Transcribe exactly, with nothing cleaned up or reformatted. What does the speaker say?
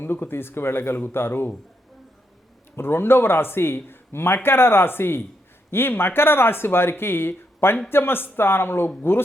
ముందుకు తీసుకువెళ్ళగలుగుతారు. రెండవ రాశి మకర రాశి. ఈ మకర రాశి వారికి పంచమ స్థానంలో గురు.